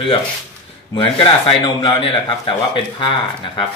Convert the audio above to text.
ลือบ เหมือนกระดาษทรายนมเราเนี่ยแหละครับ แต่ว่าเป็นผ้านะครับ